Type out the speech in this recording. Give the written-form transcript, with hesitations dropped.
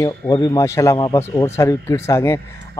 और भी माशाल्लाह हमारे पास और सारे किट्स आ गए हैं।